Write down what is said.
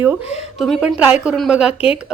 तुम्ही पण ट्राय करून बघा केक.